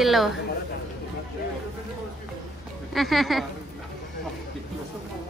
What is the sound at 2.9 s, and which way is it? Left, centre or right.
Speech, centre.